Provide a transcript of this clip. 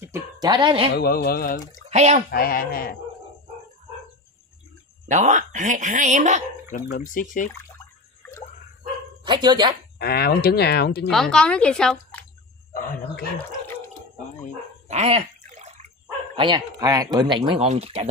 Chợ đó nè. Bự bự bự bự. Thấy không? Hay hay hay. Đó, hai em đó. Lụm lụm siết siết. Thấy chưa chị? À, bóng trứng à, bóng trứng. Còn con nữa kìa sao? Rồi lụm kia. À. Thôi nha, à, bên này mới ngon.